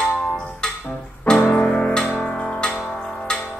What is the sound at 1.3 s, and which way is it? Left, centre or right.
Music, centre.